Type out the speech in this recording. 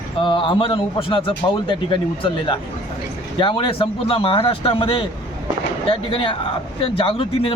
आमरण उपोषणाचं पाऊल त्या ठिकाणी उचललेलं आहे. त्यामुळे संपूर्ण महाराष्ट्रामध्ये त्या ठिकाणी अत्यंत जागृती निर्माण.